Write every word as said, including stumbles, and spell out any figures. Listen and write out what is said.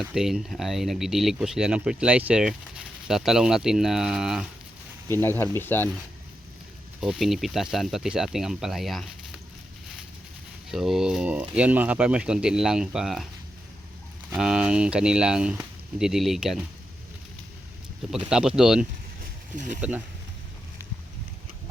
Natin ay nagdidilig po sila ng fertilizer sa talong natin na pinagharbisan o pinipitasan, pati sa ating ampalaya. So, yan mga ka-farmers, konti lang pa ang kanilang didiligan. So pagkatapos doon, lipat na.